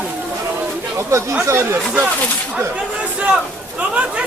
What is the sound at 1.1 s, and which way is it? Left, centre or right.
Speech, right.